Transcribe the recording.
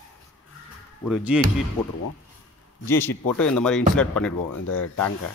ஒரு GI sheet போட்டுருவோம். GI sheet போட்டு இந்த மாதிரி இன்சுலேட் பண்ணிவிடுவோம் இந்த டேங்கை.